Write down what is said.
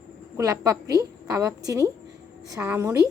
গোলাপ পাপড়ি, কাবাব চিনি, সামরি।